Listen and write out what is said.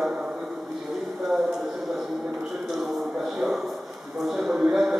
Partido Justicialista presenta el siguiente proyecto de comunicación. El Concejo Deliberante.